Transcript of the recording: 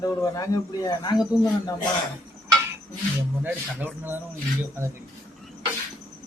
விடுவா. நாங்க எப்படியா? நாங்க தூங்க வேண்டாமா? என் முன்னாடி சண்டை விட்டுனாலும் இங்கே உட்காந்துருக்கீங்க.